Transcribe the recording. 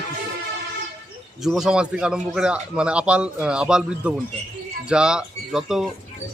খুশি। যুব সমাজ থেকে আরম্ভ করে মানে আবাল বৃদ্ধ বনিতা, যা যত।